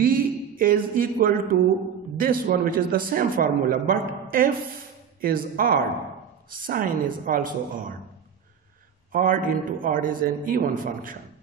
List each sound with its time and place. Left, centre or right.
0.0 s a man's voice: right
9.1 s a man's voice: right